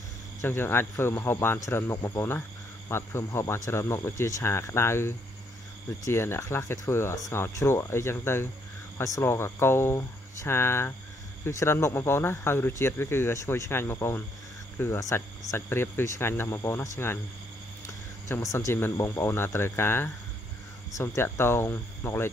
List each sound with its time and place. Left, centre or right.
0.4 s speech: left
2.0 s speech: left
2.9 s speech: left
15.0 s speech: left
18.4 s speech: left
19.0 s speech: left